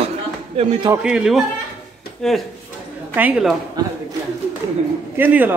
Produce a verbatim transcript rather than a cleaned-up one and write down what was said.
ଏ ମୁଇଁ ଥକି ଗଲି। ଏ କାହିଁ ଗଲ, କେମିତି ଗଲ?